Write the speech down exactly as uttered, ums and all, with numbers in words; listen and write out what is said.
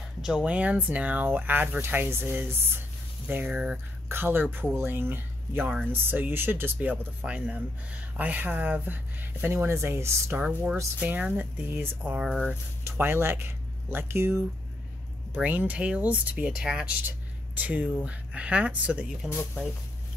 Joann's now advertises their color pooling yarns, so you should just be able to find them. I have, if anyone is a Star Wars fan, these are Twi'lek Lekku brain tails to be attached to a hat so that you can look like